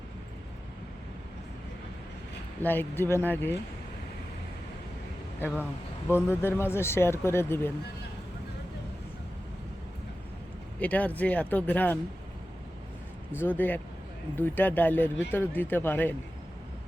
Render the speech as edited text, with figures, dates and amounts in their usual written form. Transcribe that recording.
Like দিবেন আগে এবং বন্ধুদের মাঝে শেয়ার করে দিবেন। এটার যে এত ঘ্রাণ, যদি এক দুইটা ডালের ভিতরে দিতে পারেন।